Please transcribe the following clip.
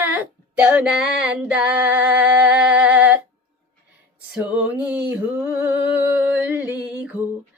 떠난다. 종이 울리고.